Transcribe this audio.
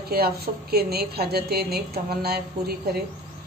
कि आप सबके नेक हाजतें, नेक तमन्नाएँ पूरी करे।